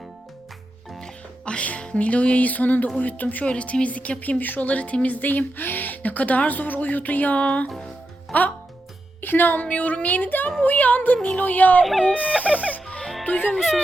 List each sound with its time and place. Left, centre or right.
1.5 s speech: left
3.4 s speech: left
4.7 s speech: left
7.7 s music: centre
8.3 s speech: left
9.2 s speech: left
9.6 s speech: left
10.2 s speech: left
13.2 s speech: left